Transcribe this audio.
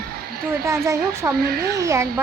তো এটা যাই হোক, সব মিলিয়ে এই একবার।